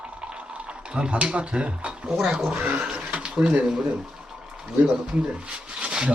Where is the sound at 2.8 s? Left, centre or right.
Right.